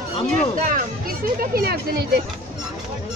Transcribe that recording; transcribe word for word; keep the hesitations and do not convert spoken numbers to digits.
দাম কিছুই তো কেনার জিনিস।